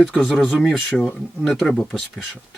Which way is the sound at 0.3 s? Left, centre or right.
Centre.